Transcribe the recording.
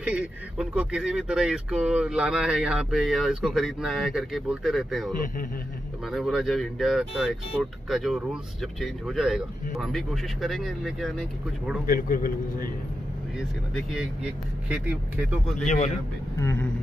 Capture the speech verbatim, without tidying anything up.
उनको किसी भी तरह इसको लाना है यहाँ पे या इसको खरीदना है करके बोलते रहते हैं वो लोग। तो मैंने बोला जब इंडिया का एक्सपोर्ट का जो रूल्स जब चेंज हो जाएगा तो हम भी कोशिश करेंगे लेके आने की कुछ घोड़ों को। बिल्कुल बिल्कुल सही है। तो ये सीन है। देखिए ये खेती खेतों को देखिए ये वाले। यहाँ पे। हम्म।